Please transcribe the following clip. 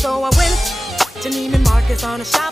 So I went to Neiman Marcus on a shop.